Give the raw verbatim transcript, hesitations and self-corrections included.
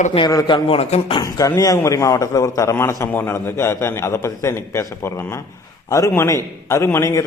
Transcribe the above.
நேயர்களுக்கு அன்பு வணக்கம். கன்னியாகுமரி மாவட்டத்தில் ஒரு தரமான சம்பவம் நடந்திருக்கு. அதை அதை பற்றி தான் இன்றைக்கி பேச போகிறோம் நம்ம. அருமனை அருமனைங்கிற.